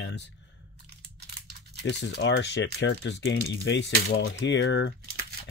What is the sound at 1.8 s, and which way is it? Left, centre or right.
Speech, left.